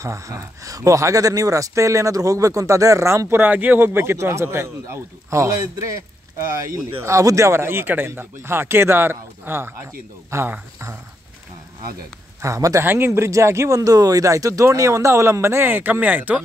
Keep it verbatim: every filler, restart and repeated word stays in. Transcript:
ಹಾ. ಓ, ಹಾಗಾದ್ರೆ ನೀವು ರಸ್ತೆಯಲ್ಲಿ ಏನಾದ್ರು ಹೋಗ್ಬೇಕು ಅಂತಾದ್ರೆ ರಾಂಪುರ ಆಗಿಯೇ ಹೋಗ್ಬೇಕಿತ್ತು ಅನ್ಸುತ್ತೆ. ಹೌದು, ಇಲ್ಲದಿದ್ರೆ ಇಲ್ಲಿ ಉದ್ಯಾವರ ಈ ಕಡೆಯಿಂದ. ಹಾ, ಕೇದಾರ್. ಹಾ ಆಚೆಯಿಂದ. ಹಾ ಹಾ ಹಾಗಾಗಿ ಹಾ, ಮತ್ತೆ ಹ್ಯಾಂಗಿಂಗ್ ಬ್ರಿಡ್ಜ್ ಆಗಿ ಒಂದು ಇದಾಯ್ತು, ದೋಣಿಯ ಒಂದು ಅವಲಂಬನೆ ಕಮ್ಮಿ ಆಯ್ತು.